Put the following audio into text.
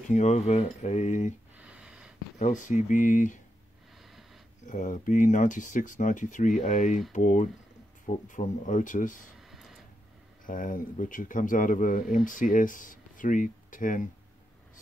Looking over a LCB B9693A board from Otis, and which comes out of a MCS 310.